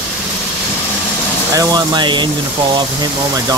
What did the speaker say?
I don't want my engine to fall off and hit all my dogs.